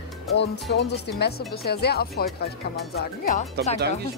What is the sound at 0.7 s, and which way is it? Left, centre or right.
A woman's voice, left.